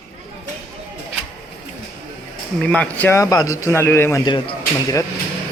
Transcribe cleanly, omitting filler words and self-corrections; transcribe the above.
मी मागच्या बाजूतून आलेलो आहे मंदिरात.